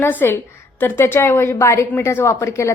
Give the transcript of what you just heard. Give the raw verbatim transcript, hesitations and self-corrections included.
नसेल तर त्याच्याऐवजी बारीक मिठाचा वापर केला.